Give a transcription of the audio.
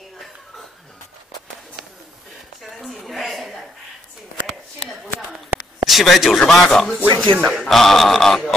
798个。我天哪！啊啊啊啊！